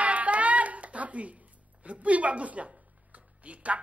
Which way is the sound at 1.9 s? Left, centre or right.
Right.